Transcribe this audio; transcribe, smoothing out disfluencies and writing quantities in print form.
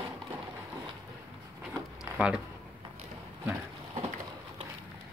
Valid. Nah.